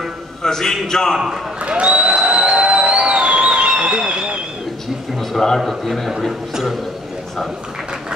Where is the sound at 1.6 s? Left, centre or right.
Right.